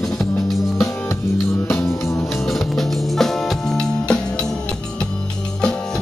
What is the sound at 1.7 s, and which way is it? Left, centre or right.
Music, left.